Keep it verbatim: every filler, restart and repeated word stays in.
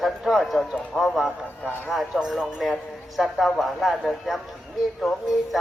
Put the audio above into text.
สันท่อเจ้าจ่องฮอวากากาห้าจองลองแมดสัตวาลาเลิกย้ำขิงมีโตมีจ